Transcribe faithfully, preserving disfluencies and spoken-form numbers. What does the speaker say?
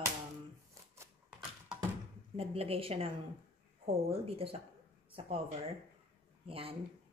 Um, naglagay siya ng hole dito sa, sa cover. Yan.